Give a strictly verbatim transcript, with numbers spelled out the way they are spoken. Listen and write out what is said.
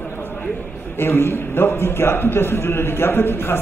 Et oui, Nordica, toute la souche de Nordica, petite race.